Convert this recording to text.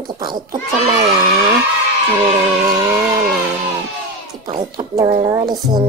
Kita ikat coba ya kambingnya. Nah, kita ikat dulu di sini.